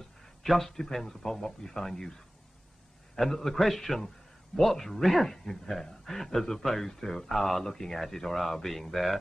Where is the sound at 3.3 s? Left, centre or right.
Centre.